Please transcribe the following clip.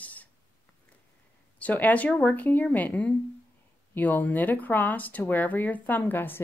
So as you're working your mitten, you'll knit across to wherever your thumb gusset